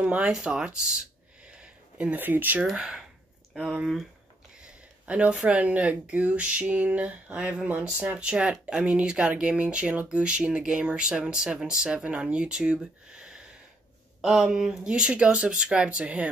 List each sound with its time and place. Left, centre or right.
0.0 s speech: centre
1.5 s a sound: right
2.1 s speech: right
2.6 s speech: centre
4.6 s a sound: right
5.3 s speech: centre
5.6 s speech: right